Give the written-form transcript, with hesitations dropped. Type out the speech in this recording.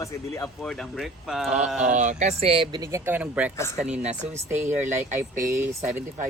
Kasi dili afford ang breakfast. Oo, kasi binigyan kami ng breakfast kanina. So we stay here like I pay 75.